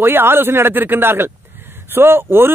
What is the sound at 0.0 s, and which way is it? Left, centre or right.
A man's voice, right.